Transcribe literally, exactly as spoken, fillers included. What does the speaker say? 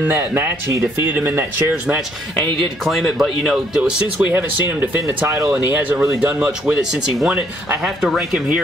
That match. He defeated him in that chairs match, and he did claim it, but you know, since we haven't seen him defend the title and he hasn't really done much with it since he won it, I have to rank him here.